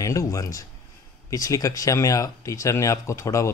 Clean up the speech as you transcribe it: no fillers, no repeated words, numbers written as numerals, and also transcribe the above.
And ones. पिछली कक्षा में टीचर ने आपको थोड़ा बहुत।